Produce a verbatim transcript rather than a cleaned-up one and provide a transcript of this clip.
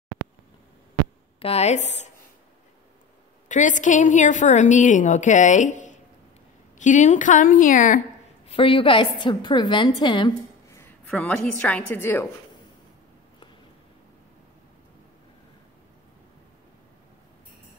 Guys, Chris came here for a meeting, okay? He didn't come here for you guys to prevent him from what he's trying to do.